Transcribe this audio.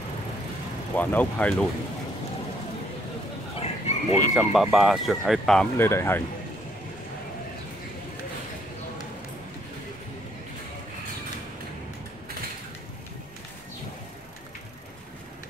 Quán ốc Hai Lùn, 433/28 Lê Đại Hành.